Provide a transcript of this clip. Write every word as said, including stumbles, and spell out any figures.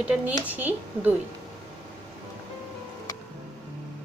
এটা নিয়েছি দুই।